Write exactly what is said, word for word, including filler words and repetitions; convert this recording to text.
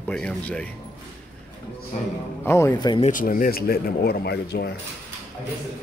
But M J. I don't even think Mitchell and Ness let them order Michael Jordan.